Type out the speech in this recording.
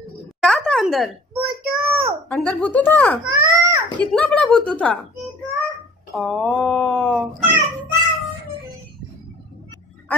क्या था अंदर? भूतू। अंदर भूतू था? हाँ। कितना बड़ा भूतू था? ओ।